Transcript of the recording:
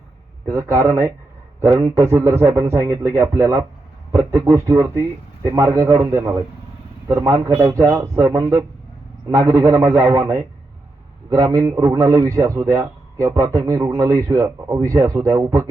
त्याचं कारण आहे, कारण तहसीलदार साहेबांनी सांगितलं की आपल्याला प्रत्येक गोष्टीवरती ते मार्ग काढून देणार आहेत. तर माण खटावच्या संबंध नागरिकांना माझं आव्हान आहे, ग्रामीण रुग्णालय विषय असू द्या किंवा प्राथमिक रुग्णालय विषय असू द्या, उप.